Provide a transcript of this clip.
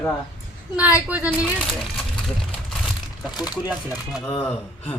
নাই, কই জানি গেছে। কুরকুরি আনছিলাম তোমার।